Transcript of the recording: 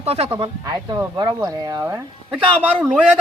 છે તમને. હા, એ તો બરોબર હે હવે. એટલે અમારું લોહી જ.